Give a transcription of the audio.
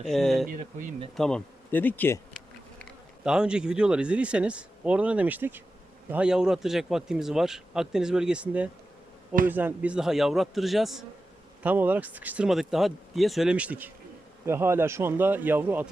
Şunu ben bir yere koyayım mı? Tamam. Dedik ki daha önceki videoları izlediyseniz orada ne demiştik? Daha yavru attıracak vaktimiz var Akdeniz bölgesinde. O yüzden biz daha yavru attıracağız. Tam olarak sıkıştırmadık daha diye söylemiştik. Ve hala şu anda yavru.